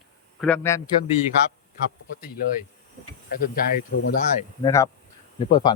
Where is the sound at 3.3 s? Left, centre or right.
Left.